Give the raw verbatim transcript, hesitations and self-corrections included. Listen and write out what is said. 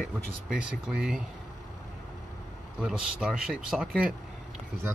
Which is basically a little star-shaped socket, because that's